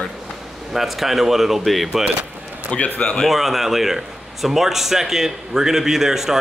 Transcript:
That's kind of what it'll be, but we'll get to that later. More on that later. So March 2nd, we're gonna be there starting.